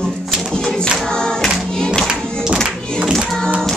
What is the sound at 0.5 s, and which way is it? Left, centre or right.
Choir, centre.